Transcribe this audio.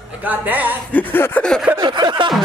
I got that.